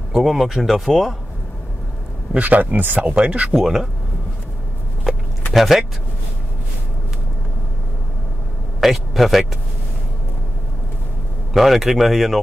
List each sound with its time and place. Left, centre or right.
0.1 s speech: centre
2.3 s a man's voice: right
3.0 s speech: right
3.5 s speech: centre
5.5 s speech: centre
8.8 s a man's voice: centre
11.5 s speech: centre